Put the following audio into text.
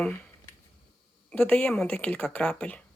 Додаємо декілька крапель.